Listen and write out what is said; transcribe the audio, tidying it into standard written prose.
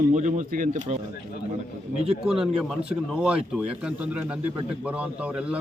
ಮೋಜು ಮಸ್ತಿಗೆ ಅಂತ. ನಿಜಕ್ಕೂ ನನಗೆ ಮನಸ್ಸಿಗೆ ನೋವಾಯಿತು. ಯಾಕಂತಂದರೆ ನಂದಿ ಬೆಟ್ಟಕ್ಕೆ ಬರುವಂಥವರೆಲ್ಲ.